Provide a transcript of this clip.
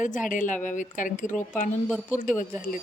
झाडे लावावीत, कारण की रोप आणून भरपूर दिवस झाले.